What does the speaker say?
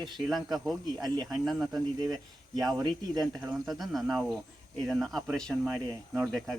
ಶ್ರೀಲಂಕಾ ಹೋಗಿ ಅಲ್ಲಿ ಹಣ್ಣನ್ನು ತಂದಿದ್ದೇವೆ. ಯಾವ ರೀತಿ ಇದೆ ಅಂತ ಹೇಳುವಂಥದ್ದನ್ನು ನಾವು ಇದನ್ನು ಆಪರೇಷನ್ ಮಾಡಿ ನೋಡಬೇಕಾಗುತ್ತೆ.